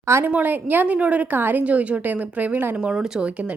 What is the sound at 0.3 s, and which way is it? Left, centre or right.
Speech, right.